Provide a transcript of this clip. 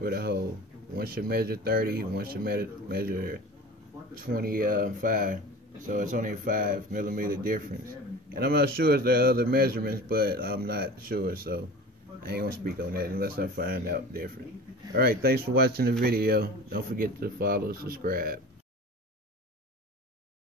For the hole. One should measure 30, one should measure 25. So it's only 5 millimeter difference. And I'm not sure if there are other measurements, but I'm not sure, so I ain't gonna speak on that unless I find out different. All right, thanks for watching the video. Don't forget to follow, subscribe.